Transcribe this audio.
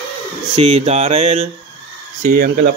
Si Darrell, si Uncle.